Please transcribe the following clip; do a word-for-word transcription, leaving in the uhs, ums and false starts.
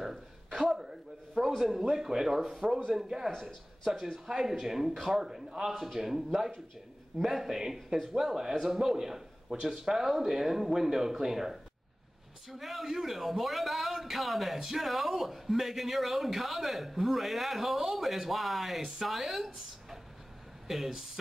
Covered with frozen liquid or frozen gases, such as hydrogen, carbon, oxygen, nitrogen, methane, as well as ammonia, which is found in window cleaner. So now you know more about comets. You know, making your own comet right at home is why science is